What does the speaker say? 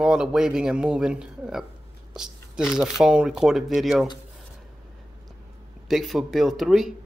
All the waving and moving. This is a phone recorded video. Bigfoot Build 3.